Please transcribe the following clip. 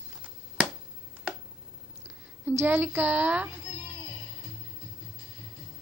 Angelica?